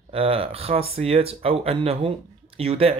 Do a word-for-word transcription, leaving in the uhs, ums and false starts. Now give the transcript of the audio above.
خاصية أو أنه يدعم.